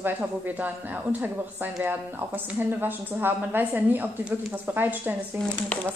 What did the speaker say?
Weiter, wo wir dann untergebracht sein werden, auch was zum Händewaschen zu haben. Man weiß ja nie, ob die wirklich was bereitstellen, deswegen nimmt sowas.